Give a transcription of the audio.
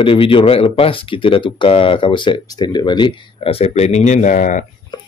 Pada video ride lepas, kita dah tukar cover set standard balik. Saya planningnya nak